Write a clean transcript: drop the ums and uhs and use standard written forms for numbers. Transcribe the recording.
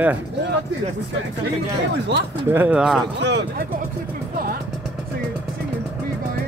All I did was get a clip. He was laughing. Look at that. I got a clip of that singing We Buy.